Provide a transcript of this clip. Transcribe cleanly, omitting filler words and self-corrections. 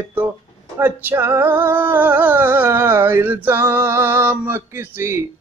तो अच्छा, इल्ज़ाम किसी।